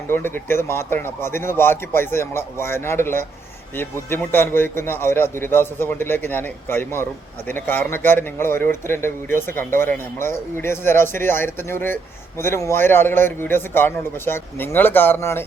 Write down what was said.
കണ്ടുകൊണ്ട് കിട്ടിയത് മാത്രമാണ്. അപ്പോൾ അതിന് ബാക്കി പൈസ നമ്മളെ വയനാടുള്ള ഈ ബുദ്ധിമുട്ട് അനുഭവിക്കുന്ന അവരെ ദുരിതാശ്വാസ ഫണ്ടിലേക്ക് ഞാൻ കൈമാറും. അതിന് കാരണക്കാർ നിങ്ങൾ ഓരോരുത്തരും എന്റെ വീഡിയോസ് കണ്ടവരാണ്. നമ്മളെ വീഡിയോസ് ശരാശരി 1500 മുതൽ 3000 ആളുകളെ ഒരു വീഡിയോസ് കാണുള്ളൂ. പക്ഷേ നിങ്ങൾ കാരണമാണ്.